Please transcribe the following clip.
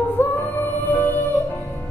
Vai.